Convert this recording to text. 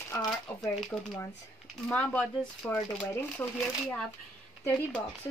Are very good ones. Ma bought this for the wedding. So here we have 30 boxes.